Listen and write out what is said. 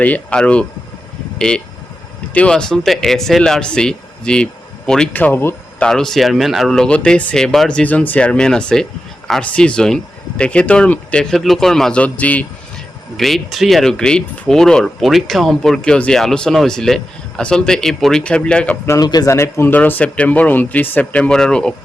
আৰু এই তেওঁ আচলতে SLRC যি পৰীক্ষা হ'ব তাৰো চেয়াৰমেন আৰু লগতে ছেবাৰ যিজন চেয়াৰমেন আছে RC Jain, তেখেতলোকৰ মাজত যি গ্ৰেড 3 আৰু গ্ৰেড 4ৰ পৰীক্ষা সম্পৰ্কীয় যি আলোচনা হৈছিলে। আচলতে এই পৰীক্ষাবিলাক আপোনালোকে জানে 15 ছেপ্টেম্বৰ, 29 ছেপ্টেম্বৰ আৰু।